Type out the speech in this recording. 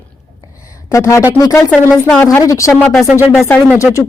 તથા ટેકનિકલ સર્વેલન્સના આધારે રિક્ષામાં પેસેન્જર બેસાડી નજર.